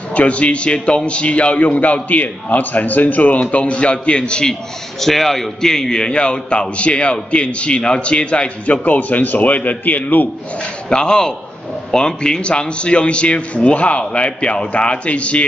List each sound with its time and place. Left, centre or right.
0.1 s a man's voice: left
5.0 s a man's voice: centre; by 10.2 s left
10.6 s a man's voice: centre